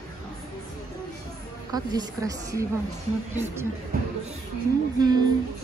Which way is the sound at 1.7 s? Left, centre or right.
Centre.